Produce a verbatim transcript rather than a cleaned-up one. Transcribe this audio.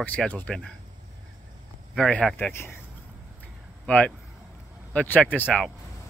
Work schedule's been very hectic, but let's check this out.